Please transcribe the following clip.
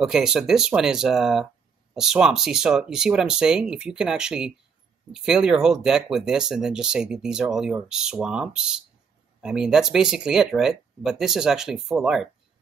Okay, so this one is a swamp. See, so you see what I'm saying? If you can actually fill your whole deck with this and then just say that these are all your swamps, I mean, that's basically it, right? But this is actually full art.